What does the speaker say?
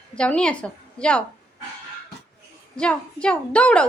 যাও, নিয়ে আসো, যাও যাও যাও, দৌড়াও।